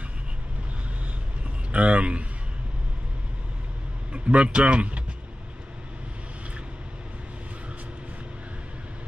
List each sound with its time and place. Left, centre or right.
1.7 s speech: right
4.1 s speech: right